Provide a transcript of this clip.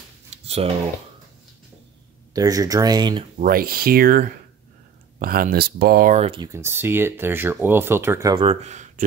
So there's your drain right here behind this bar. If you can see it, there's your oil filter cover.